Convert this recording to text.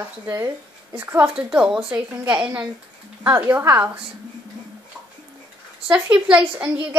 Have to do is craft a door so you can get in and out your house. So if you place and you